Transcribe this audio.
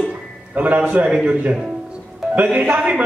ተመላልሶ ያገኘው ልጅ አለ። በጌታ ፊት።